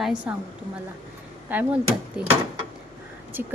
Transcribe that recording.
काय सांगू तुम्हाला, काय बोलतात ते, चिकन.